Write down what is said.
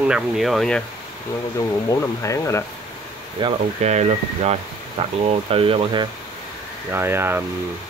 5 gì các bạn nha, nói chung cũng 4-5 tháng rồi đó, rất là ok luôn. Rồi tặng vô tư các bạn ha. Rồi.